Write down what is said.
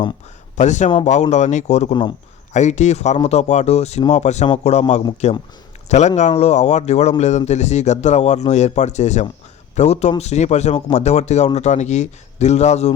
పరిశ్రమ బాగుండాలని కోరుకున్నాం. IT, ఫార్మాతో పాటు సినిమా పరిశ్రమ కూడా మాకు ముఖ్యం. తెలంగాణలో అవార్డులు ఇవ్వడం లేదని తెలిసి గద్దర్ అవార్డులను ఏర్పాటు చేశాం. ప్రభుత్వం సినీ పరిశ్రమకు మధ్యవర్తిగా ఉండటానికి దిల్ రాజు.